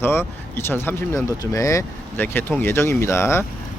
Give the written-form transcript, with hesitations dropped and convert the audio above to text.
2030년도쯤에 이제 개통 예정입니다.